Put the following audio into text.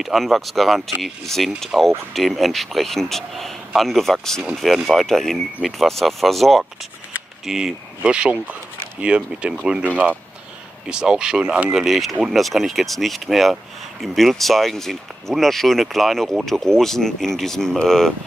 Anwachsgarantie sind auch dementsprechend angewachsen und werden weiterhin mit Wasser versorgt. Die Böschung hier mit dem Gründünger ist auch schön angelegt. Unten, das kann ich jetzt nicht mehr im Bild zeigen, sind wunderschöne kleine rote Rosen in diesem